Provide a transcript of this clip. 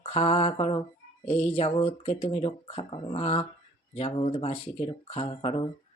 রক্ষা করো, এই জগৎকে তুমি রক্ষা করো মা, জগৎবাসীকে রক্ষা করো।